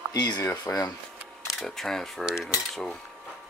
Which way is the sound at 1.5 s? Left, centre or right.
Centre.